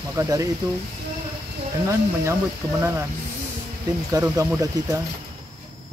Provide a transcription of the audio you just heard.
Maka dari itu, dengan menyambut kemenangan tim Garuda Muda kita,